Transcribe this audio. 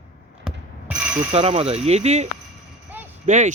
Kurtaramadı. 7 5.